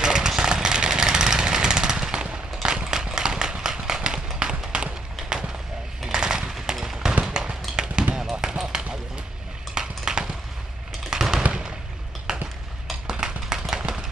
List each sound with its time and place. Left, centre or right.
0.0 s a sound: centre
0.4 s jackhammer: centre
4.4 s run: centre
6.1 s machine gun: centre
6.5 s gunshot: centre
7.2 s fireworks: centre
7.7 s basketball bounce: centre
9.8 s a sound: centre